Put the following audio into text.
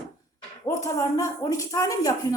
Ortalarına 12 tane mi yapıyorsun?